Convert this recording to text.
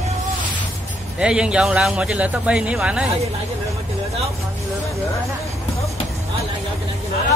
Để dân dọnឡើងមកចលើទៅ3នេះបានហើយ។